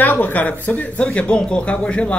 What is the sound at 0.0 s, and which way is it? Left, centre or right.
Speech, left.